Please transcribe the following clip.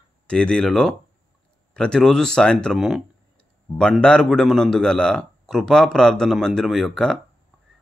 తేదీలలో ప్రతిరోజు సాయంత్రము బండారుగూడెమునందు గల కృపా ప్రార్థన మందిరము యొక్క